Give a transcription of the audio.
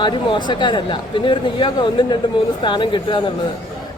ആരും മോശക്കാരല്ല. പിന്നെ ഒരു നിയോഗം 1, 2, 3 സ്ഥാനം കിട്ടുക എന്നുള്ളത്.